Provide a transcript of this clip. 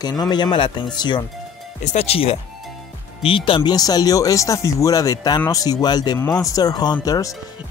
Que no me llama la atención. Está chida. Y también salió esta figura de Thanos, igual de Monster Hunters.